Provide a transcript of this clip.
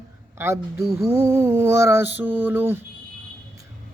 আবদুহু ওয়া রাসূলুহু।